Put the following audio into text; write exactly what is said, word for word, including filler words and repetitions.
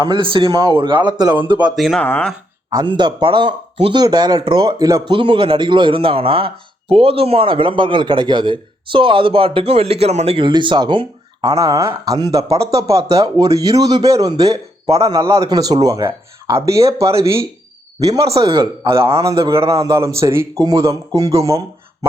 Tamil cinema ஒரு காலத்தில் வந்து பார்த்தீங்கன்னா அந்த படம் புது டைரக்டரோ இல்லை புதுமுக நடிகர்களோ இருந்தாங்கன்னா போதுமான விளம்பரங்கள் கிடைக்காது. ஸோ அது பாட்டுக்கும் வெள்ளிக்கிழமை அன்னைக்கு ரிலீஸ் ஆகும். ஆனால் அந்த படத்தை பார்த்த ஒரு இருபது பேர் வந்து படம் நல்லா இருக்குன்னு சொல்லுவாங்க. அப்படியே பரவி விமர்சகர்கள், அது ஆனந்த விகடனாக இருந்தாலும் சரி, குமுதம், குங்குமம்.